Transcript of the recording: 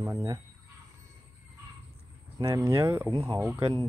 Mình nha. Anh em nhớ ủng hộ kênh.